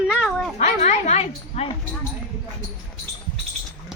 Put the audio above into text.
ના હોય. હાય હાય હાય.